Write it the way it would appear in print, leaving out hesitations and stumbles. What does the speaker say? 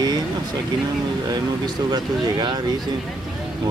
No, aquí no hemos visto gatos llegar, dicen.